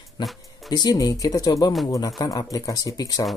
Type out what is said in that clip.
Nah, di sini kita coba menggunakan aplikasi Pixel.